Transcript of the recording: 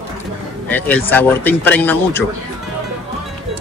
El sabor te impregna mucho.